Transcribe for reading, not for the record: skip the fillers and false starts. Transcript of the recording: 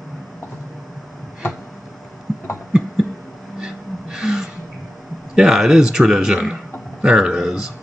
Yeah, it is tradition. There it is.